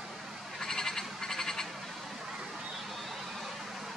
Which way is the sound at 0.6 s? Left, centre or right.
Centre.